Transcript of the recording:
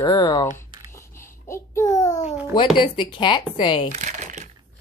Girl. What does the cat say?